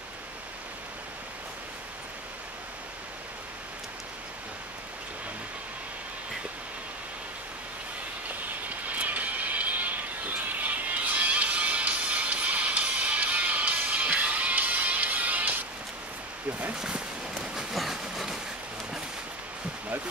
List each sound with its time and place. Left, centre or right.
8.4 s music: right
16.7 s speech: centre
17.7 s train: centre